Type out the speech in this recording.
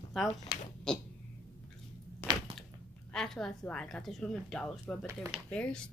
Well, actually, that's a lie. I got this from the dollar store, but they're very